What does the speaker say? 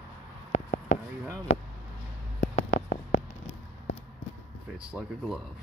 There you have it. Fits like a glove.